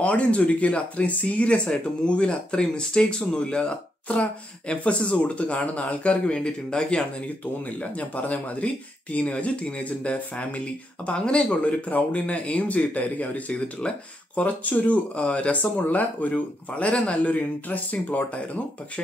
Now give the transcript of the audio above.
Audience ഒരിക്കലും അത്രയും serious ആയിട്ട് മൂവിയിൽ അത്രയും മിസ്റ്റേക്സ് ഒന്നുമില്ല, അത്ര എംഫസിസ് കൊടുത്ത് കാണുന്ന ആൾക്കാർക്ക് വേണ്ടിയിട്ട് ഉണ്ടാക്കിയാണെന്ന് എനിക്ക് തോന്നുന്നില്ല. ഞാൻ പറഞ്ഞ മാതിരി ടീനേജിന്റെ ഫാമിലി, അപ്പൊ അങ്ങനെയൊക്കെ ഉള്ള ഒരു ക്രൗഡിനെ എയിം ചെയ്തിട്ടായിരിക്കും അവർ ചെയ്തിട്ടുള്ളത്. കുറച്ചൊരു രസമുള്ള ഒരു വളരെ നല്ലൊരു ഇൻട്രസ്റ്റിംഗ് പ്ലോട്ടായിരുന്നു. പക്ഷെ